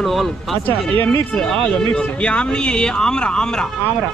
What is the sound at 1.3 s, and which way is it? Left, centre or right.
Speech, centre.